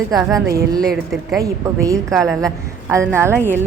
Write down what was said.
அதுக்காக அந்த எள் எடுத்திருக்கேன். இப்போ வெயில் காலம்ல, அதனால எள்.